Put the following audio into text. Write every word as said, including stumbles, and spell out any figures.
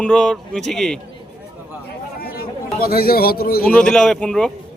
পনেরো নিচে কি? কথা হিসেবে সতেরো। পনেরো দিলে হবে? পনেরো।